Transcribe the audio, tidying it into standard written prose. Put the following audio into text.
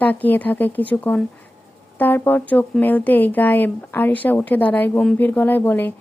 তাকিয়ে থাকে কিছুক্ষণ, তারপর চোখ মেলতেই গায়েব। আরিশা উঠে দাঁড়ায়, গম্ভীর গলায় বলে,